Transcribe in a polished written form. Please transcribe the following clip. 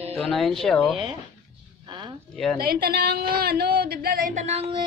Ito na yun siya, oh. Ha? Yan. Lain tana ang ano, di ba? Lain tana ang